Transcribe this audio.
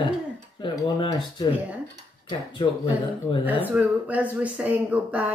So it was nice to catch up with her. As we're saying goodbye.